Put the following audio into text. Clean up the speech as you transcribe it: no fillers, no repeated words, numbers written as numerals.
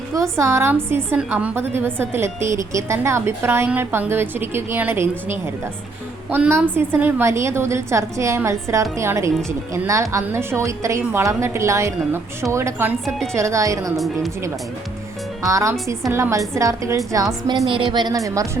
Big boss ആറാം season 50 ദിവസത്തിലെത്തിയിരിക്കെ തന്റെ അഭിപ്രായങ്ങൾ പങ്കുവച്ചിരിക്കുകയാണ് രഞ്ജിനി ഹരിദാസ്. ഒന്നാം സീസണിൽ വലിയ തോതിൽ ചർച്ചയായ മത്സരാർത്ഥിയാണ് രഞ്ജിനി. എന്നാൽ അന്ന് ഷോ ഇത്രയും വളർന്നിട്ടില്ലായിരുന്നെന്നും ഷോയുടെ കൺസെപ്റ്റ് ചെറുതായിരുന്നെന്നും രഞ്ജിനി പറയുന്നു. ആറാം സീസണിലെ മത്സരാർത്ഥികൾ ജാസ്മിന് നേരെ വരുന്ന വിമർശനം.